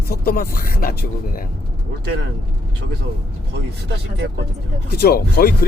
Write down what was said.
속도만 싹 낮추고 그냥. 올 때는 저기서 거의 쓰다시피 했거든요. 그죠? 거의.